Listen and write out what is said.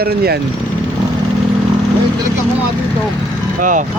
Meron yan. Eh, talaga ko nga dito. Oh.